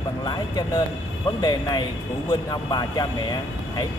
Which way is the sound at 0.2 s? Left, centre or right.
Centre.